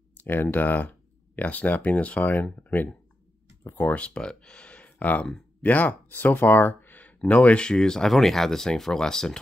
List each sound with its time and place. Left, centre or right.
0.2 s speech: left
4.0 s speech: left